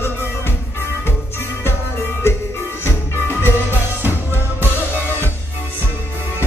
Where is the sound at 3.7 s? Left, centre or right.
Right.